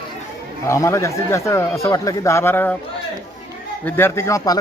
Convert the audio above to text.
आम्हाला जास्तीत जास्त असं वाटलं की 10-12 विद्यार्थी किंवा पालक.